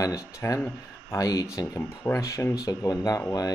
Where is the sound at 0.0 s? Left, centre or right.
Left.